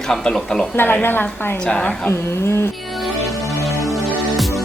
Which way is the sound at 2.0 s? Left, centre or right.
Left.